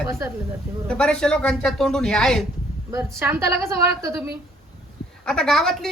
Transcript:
पसरलं जाते, बरोबर. तर बऱ्याचशा लोकांच्या तोंडून हे आहेत. बरं, शांताला कसं ओळखता तुम्ही? आता गावातली.